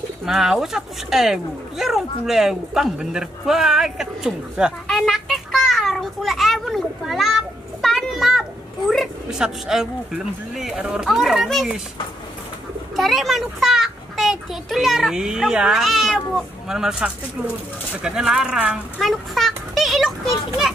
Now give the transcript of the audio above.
Mau 100.000, ya 20.000, Kang bener bae kecung dah. Enaknya kak 20.000 nggo balapan mabur. Wis 100.000 gelem beli, ora beli ya wis. Jare manuk sakti itu ya 20.000. Manuk sakti ku regane larang. Manuk sakti ilok ciliknya.